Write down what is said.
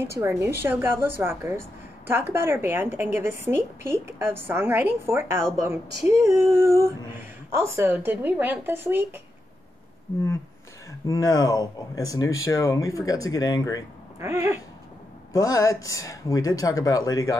To our new show, Godless Rockers, talk about our band, and give a sneak peek of songwriting for album 2. Also, did we rant this week? No, it's a new show and we forgot to get angry. But we did talk about Lady Gaga.